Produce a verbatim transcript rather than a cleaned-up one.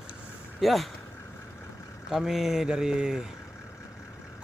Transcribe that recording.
Ya, kami dari.